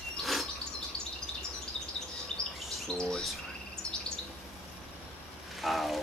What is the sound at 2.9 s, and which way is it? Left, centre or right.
Chirp, centre.